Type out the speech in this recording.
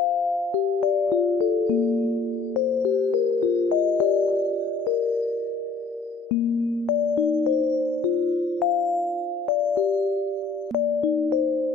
(no speech)